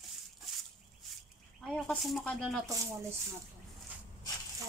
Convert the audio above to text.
Ayaw kasi makadala tong walis na to.